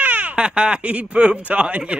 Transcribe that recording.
He pooped on you.